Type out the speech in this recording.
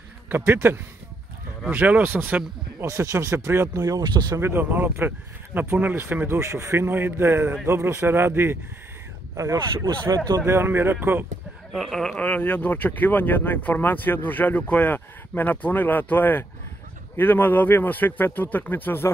Kapiten, uželeo sam se, osjećam se prijatno i ovo što sam video malo pre, napunili ste mi dušu, fino ide, dobro se radi, a još uz sve to Dejan mi je rekao jedno očekivanje, jednu informaciju, jednu želju koja me napunila, a to je idemo da dobijemo svih pet utakmica.